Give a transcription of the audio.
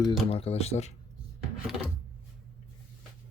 Dedim arkadaşlar.